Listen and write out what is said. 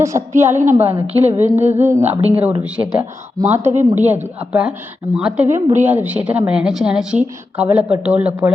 சக்தியாலையும் நம்ம அந்த கீழே விழுந்தது அப்படிங்கிற ஒரு விஷயத்த மாற்றவே முடியாது. அப்போ மாற்றவே முடியாத விஷயத்த நம்ம நினச்சி நினச்சி கவலைப்பட்டோ இல்லை.